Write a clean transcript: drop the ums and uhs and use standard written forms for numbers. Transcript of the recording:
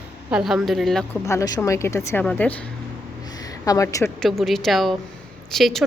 আলহামদুলিল্লাহ, খুব ভালো সময় কেটেছে আমাদের। আমার ছোট্ট বুড়িটাও সেই ছোট্ট।